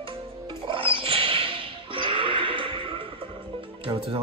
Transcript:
Go to the